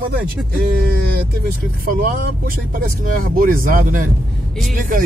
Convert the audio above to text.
Comandante, teve um inscrito que falou, ah, poxa, aí parece que não é arborizado, né? Explica.